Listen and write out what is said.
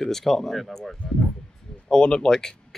At this car, man. Yeah, no worries, man. No problem at all. I wonder, like,